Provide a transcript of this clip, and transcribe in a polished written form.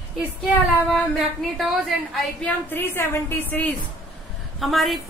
इसके अलावा मैकनिटोज and IPM 370 series हमारी।